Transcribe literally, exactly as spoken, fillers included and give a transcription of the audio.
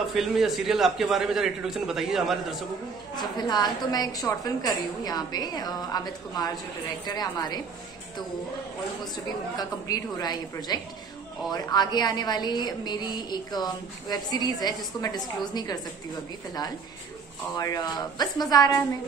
Film या serial आपके बारे में जरा इंट्रोडक्शन बताइए हमारे दर्शकों को। तो फिलहाल तो मैं एक शॉर्ट फिल्म कर रही हूँ यहाँ पे, अमित कुमार जो डायरेक्टर है हमारे, तो ऑलमोस्ट अभी उनका कंप्लीट हो रहा है ये प्रोजेक्ट। और आगे आने वाली मेरी एक वेब सीरीज़ है जिसको मैं डिस्क्लोज नहीं कर सकती हूँ अभी फ़िलहाल, और बस मज़ा आ रहा है हमें।